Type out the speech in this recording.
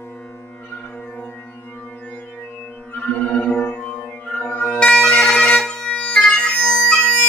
(no speech)